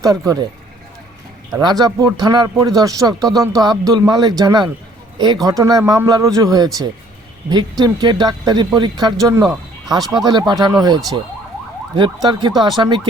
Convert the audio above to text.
গ্রেপ্তার করে। রাজাপুর থানার পরিদর্শক তদন্ত আব্দুল মালেক জানান, এ ঘটনায় মামলা রুজু হয়েছে। ভিকটিমকে ডাক্তারি পরীক্ষার জন্য হাসপাতালে পাঠানো হয়েছে। গ্রেপ্তারকৃত আসামিকে।